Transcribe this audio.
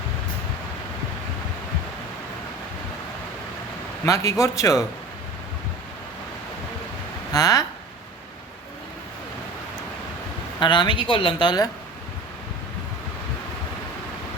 মা কি করছো? হ্যাঁ, আর আমি কি করলাম তাহলে?